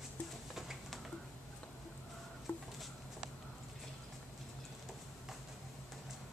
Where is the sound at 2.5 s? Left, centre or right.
Left.